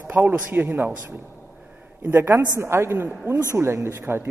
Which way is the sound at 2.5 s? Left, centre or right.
Right.